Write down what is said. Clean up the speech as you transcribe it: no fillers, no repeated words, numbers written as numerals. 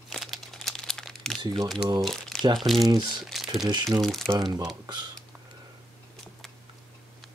So you got your Japanese traditional phone box.